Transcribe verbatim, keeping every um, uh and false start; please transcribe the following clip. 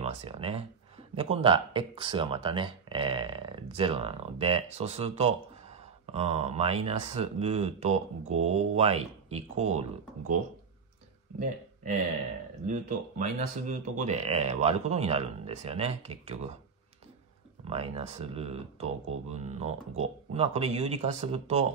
ますよね。で、今度は x がまたね、えー、ゼロなので、そうすると、うん、マイナスルートごワイイコールご。で、えー、ルート、マイナスルートごで、えー、割ることになるんですよね、結局。マイナスルートごぶんのご。まあ、これ有理化すると、